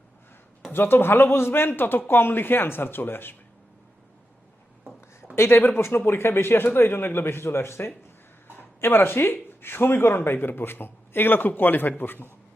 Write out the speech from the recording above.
যত ভালো বুঝবেন তত কম লিখে অ্যান্সার চলে আসবে। এই টাইপের প্রশ্ন পরীক্ষায় বেশি আসে, তো এই জন্য এগুলো বেশি চলে আসছে। এবার আসি সমীকরণ টাইপের প্রশ্ন, এগুলো খুব কোয়ালিফাইড প্রশ্ন।